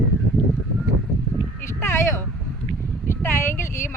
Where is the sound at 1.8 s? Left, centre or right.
Left.